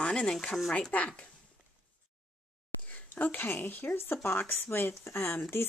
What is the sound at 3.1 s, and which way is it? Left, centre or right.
Speech, left.